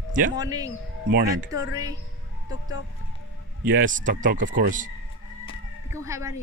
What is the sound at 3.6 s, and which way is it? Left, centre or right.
Speech, right.